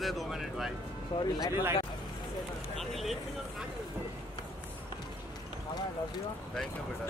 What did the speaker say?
2 minute भाई। Sorry. Thank you बेटा।